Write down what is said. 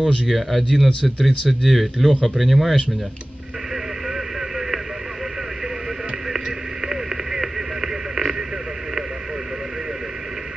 11:39. Леха, принимаешь меня?